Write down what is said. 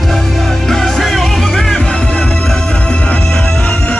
Let me see you over there.